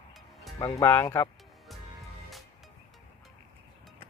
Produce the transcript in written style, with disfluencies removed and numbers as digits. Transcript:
บางๆครับ